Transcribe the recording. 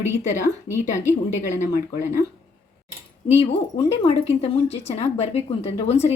ನೋಡಿ, ಈ ಥರ ನೀಟಾಗಿ ಉಂಡೆಗಳನ್ನು ಮಾಡ್ಕೊಳ್ಳೋಣ. ನೀವು ಉಂಡೆ ಮಾಡೋಕ್ಕಿಂತ ಮುಂಚೆ ಚೆನ್ನಾಗಿ ಬರಬೇಕು ಅಂತಂದರೆ ಒಂದ್ಸರಿ.